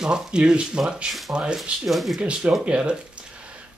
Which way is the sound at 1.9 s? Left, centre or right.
Centre.